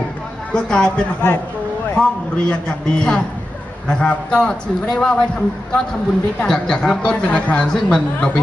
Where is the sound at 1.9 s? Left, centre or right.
Centre.